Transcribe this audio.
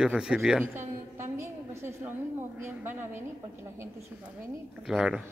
Ellos recibían. Pues ahorita también, pues es lo mismo, bien, van a venir porque la gente sí va a venir. Claro.